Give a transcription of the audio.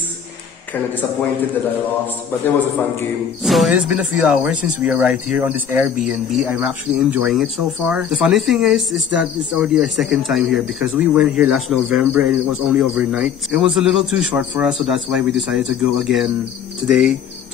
Kind of disappointed that I lost, but it was a fun game. So it has been a few hours since we arrived here on this Airbnb. I'm actually enjoying it so far. The funny thing is that it's already our second time here because we went here last November and it was only overnight. It was a little too short for us, so that's why we decided to go again today.